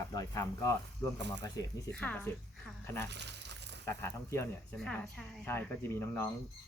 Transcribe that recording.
กับดอยคำก็ร่วมกับมอเกษตรนิสิตมอเกษตร ค่ะ คณะ สาขาท่องเที่ยวเนี่ยใช่ไหมครับ ค่ะใช่ ใช่ก็จะมีน้องๆ